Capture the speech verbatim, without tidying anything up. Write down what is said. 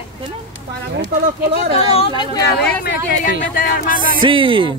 Para gusto los colores. Todo hombre juega, me querían meter armando. Sí.